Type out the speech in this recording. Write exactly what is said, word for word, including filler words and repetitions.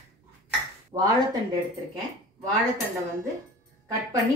வாழைத்தண்டு எடுத்திருக்கேன். வாழைத்தண்டை வந்து கட் பண்ணி